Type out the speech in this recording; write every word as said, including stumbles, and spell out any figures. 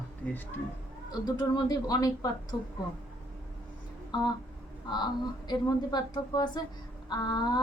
Tasty. দুটোর মধ্যে অনেক পার্থক্য। আ আ এর মধ্যে পার্থক্য আছে। আ।